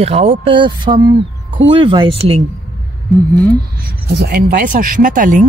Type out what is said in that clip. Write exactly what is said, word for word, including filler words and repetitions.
Raupe vom Kohlweißling. Mhm. Also ein weißer Schmetterling.